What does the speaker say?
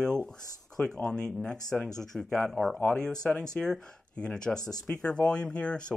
We'll click on the next settings, which we've got our audio settings here. You can adjust the speaker volume here. So